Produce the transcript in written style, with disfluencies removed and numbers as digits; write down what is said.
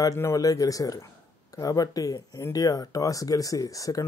ఆడిన వాళ్ళే గెలిచారు. కాబట్టి ఇండియా టాస్ గెలిచి సెకండ్.